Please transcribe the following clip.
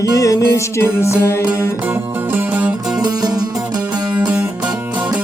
Hiç kimseyi.